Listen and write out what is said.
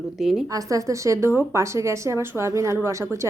হলুদ দিইনি। আস্তে আস্তে সেদ্ধ হোক। পাশে গ্যাসে আবার সয়াবিন আলু রসা কুচি।